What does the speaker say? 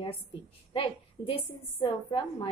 P, right? This is from